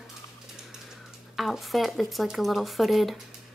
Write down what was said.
Outfit that's like a little footed.